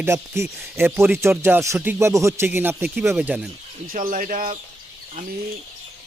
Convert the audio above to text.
এটা কি পরিচর্যা সঠিকভাবে হচ্ছে কিনা আপনি কিভাবে জানেন? ইনশাল্লাহ এটা আমি